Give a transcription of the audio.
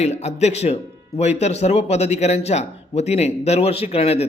अध्यक्ष व इतर सर्व पदाधिकाऱ्यांच्या वतीने दरवर्षी करण्यात येते.